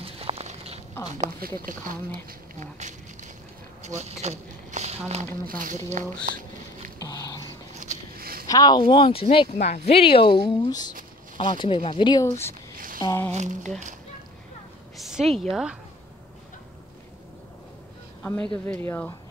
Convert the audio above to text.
Oh, don't forget to comment on how long to make my videos, and how long to make my videos, how long to make my videos, and see ya. I'll make a video.